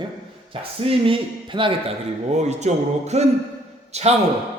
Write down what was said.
자, 쓰임이 편하겠다. 그리고 이쪽으로 큰 창으로.